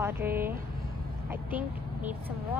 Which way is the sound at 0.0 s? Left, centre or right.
Centre.